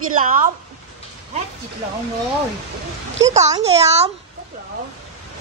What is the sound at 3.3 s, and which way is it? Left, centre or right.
Speech, centre.